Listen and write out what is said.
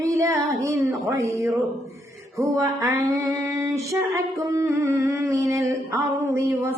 ഇലാഹിൻ ഗൈറുഹു ഹുവ അൻശഅകും മിനൽ അർളി.